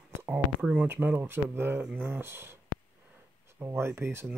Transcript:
It's all pretty much metal except that and this. It's a white piece in